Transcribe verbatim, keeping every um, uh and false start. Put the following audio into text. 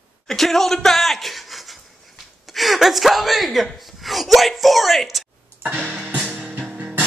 I can't hold it back! It's coming! Wait for it!